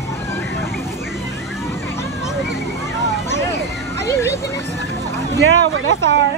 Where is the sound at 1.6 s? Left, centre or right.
Centre.